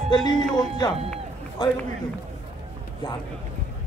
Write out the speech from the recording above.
Berlin und ja, eure Bühne. Ja.